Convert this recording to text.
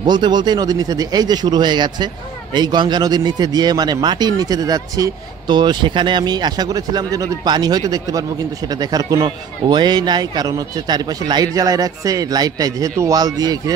বলতে বলতেই নদীর নিচে দিয়ে এই যে শুরু হয়ে গেছে, এই গঙ্গা নদীর নিচে দিয়ে মানে মাটির নিচে দিয়ে যাচ্ছি। তো সেখানে আমি আশা করেছিলাম যে নদীর পানি হয়তো দেখতে পারবো, কিন্তু সেটা দেখার কোনো ওয়ে নাই, কারণ হচ্ছে চারিপাশে লাইট জ্বালায় রাখছে। এই লাইটটাই যেহেতু ওয়াল দিয়ে ঘিরে।